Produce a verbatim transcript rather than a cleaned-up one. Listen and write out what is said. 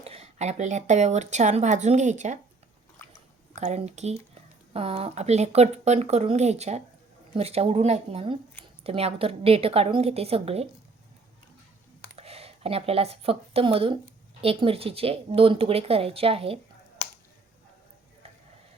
आणि आपल्याला ह्या तव्यावर छान भाजून घ्यायच्या, कारण की आपल्याला हे कट पण करून घ्यायच्यात, मिरच्या उडू नाहीत म्हणून. तर मी अगोदर देठं काढून घेते सगळे. आणि आपल्याला असं फक्त मधून एक मिरचीचे दोन तुकडे करायचे आहेत.